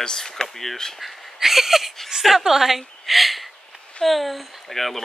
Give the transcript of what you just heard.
For a couple years. Stop lying. I got a little.